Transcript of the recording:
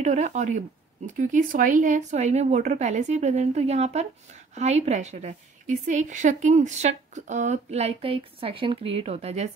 हो रहा है और ये क्योंकि सॉइल है, सॉइल में वाटर पहले से ही प्रेजेंट, तो यहाँ पर हाई प्रेशर है, इससे एक शक लाइक का एक सेक्शन क्रिएट होता है। जैसे।